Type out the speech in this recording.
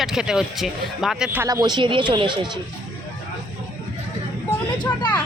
খেতে হচ্ছে। ভাতের থালা বসিয়ে দিয়ে চলে এসেছি। 5:45।